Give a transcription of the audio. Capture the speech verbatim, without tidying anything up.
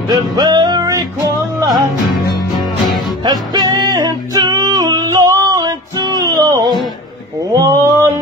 That very life has been too long and too long. One.